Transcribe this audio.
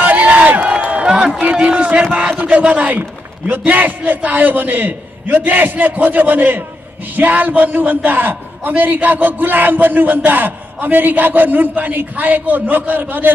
ओलीलाई धम्की दिनु शेरबहादुर देउवालाई यो देशले चाह्यो भने, यो देशले खोज्यो भने स्याल बन्नुभन्दा, अमेरिकाको गुलाम बन्नुभन्दा, अमेरिकाको नुन पानी खाएको नोकर बनेर।